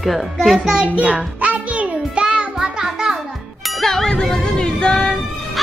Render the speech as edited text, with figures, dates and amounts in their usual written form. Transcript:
个变形金刚。大女生，我找到了。那为什么是女生？